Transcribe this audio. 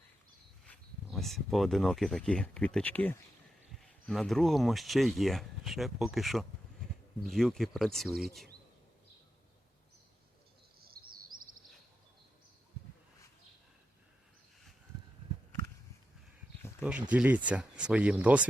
Ось поодинокі такі квіточки. На другому ще є. Ще поки що бджілки працюють. Тож діліться своїм досвідом.